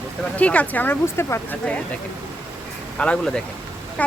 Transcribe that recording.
ঠিক আছে, আমরা বুঝতে পারছি। আচ্ছা, দেখেন কালারগুলো দেখেন।